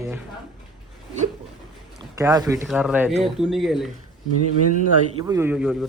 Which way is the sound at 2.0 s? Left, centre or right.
Centre.